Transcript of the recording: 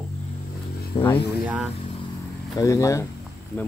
Kayunya. Kayunya.